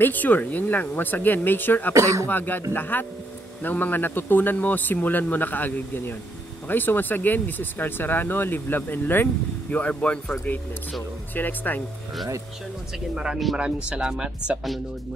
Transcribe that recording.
Make sure, yun lang. Once again, make sure apply mo kaagad lahat ng mga natutunan mo, simulan mo na kaagad ganyan. Okay, so once again, this is Carl Serrano. Live, love, and learn. You are born for greatness. So, see you next time. Alright. Once again, maraming maraming salamat sa panonood mo.